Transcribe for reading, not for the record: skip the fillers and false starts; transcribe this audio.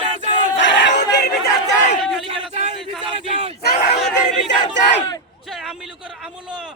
সালাউদ্দিন বিচার চাই। সালাউদ্দিন বিচার চাই। সে আওয়ামী লীগের আমল।